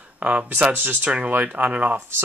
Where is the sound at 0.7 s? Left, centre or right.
Right.